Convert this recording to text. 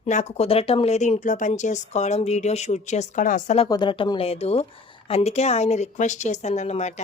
నాకు కుదరటం లేదు ఇంట్లో పని చేసుకోవడం, వీడియో షూట్ చేసుకోవడం అస్సలు కుదరటం లేదు. అందుకే ఆయన రిక్వెస్ట్ చేశాను అన్నమాట.